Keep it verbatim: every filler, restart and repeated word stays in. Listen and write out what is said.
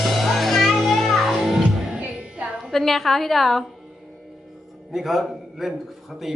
เป็นไงคะพี่ดาว นี่เขาเล่นเขาตี